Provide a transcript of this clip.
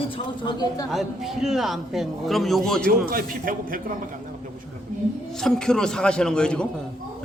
저기 했잖아. 아, 피를 안 뺀 거예요. 그럼 요거 지금 요거까지 피 100g밖에 안 나가 150g. 3kg 사가시는 거예요, 지금?